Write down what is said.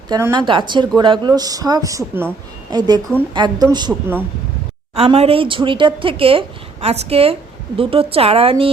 কেননা গাছের গোড়াগুলো সব শুকনো। এই দেখুন, একদম শুকনো। আমার এই ঝুড়িটার থেকে আজকে দুটো চারা নিয়ে।